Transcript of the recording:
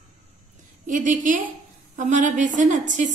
ये देखिए हमारा बेसन अच्छे